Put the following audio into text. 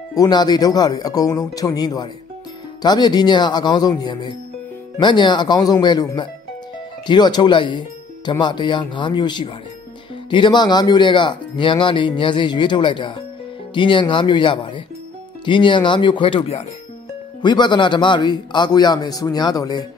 အိုနာသေးဒုက္ခတွေအကုန်လုံးချုပ်ငြိမ်းသွားတယ်။ဒါဖြင့်ဒီဉာဏ်ဟာအကောင်းဆုံးဉာဏ်ပဲ။မဂ်ဉာဏ်အကောင်းဆုံးပဲလို့မှတ်။ဒီတော့ချုပ်လိုက်ရင်ဓမ္မတရား၅မျိုးရှိပါတယ်။ဒီဓမ္မ၅မျိုးတည်းကဉာဏ်ကနေဉာဏ်စဉ်ရွေးထုတ်လိုက်တာဒီဉာဏ်၅မျိုးရပါတယ်။ဒီဉာဏ်၅မျိုးခွဲထုတ်ပြတယ်။ဝိပဿနာဓမ္မတွေအားကိုးရမယ်ဆို냐တော့လဲ။